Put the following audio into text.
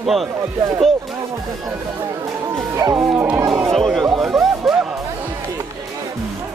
One. Go. Someone goes close.